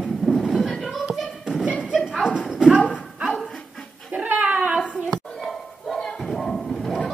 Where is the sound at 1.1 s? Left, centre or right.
Centre.